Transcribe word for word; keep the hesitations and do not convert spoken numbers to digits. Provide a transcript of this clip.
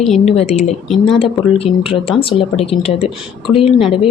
எண்ணுவதில்லை. எண்ணாத பொருள் என்று தான் சொல்லப்படுகின்றது. குளியல் நடுவே.